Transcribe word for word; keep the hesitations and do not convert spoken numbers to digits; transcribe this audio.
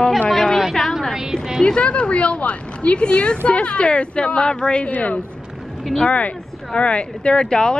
Oh my God. We found them. These are the real ones. You can use them Sisters that love raisins. All right, all right. They're a dollar.